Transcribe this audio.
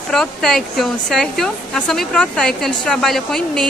Protection, certo? A Sami Protection, eles trabalham com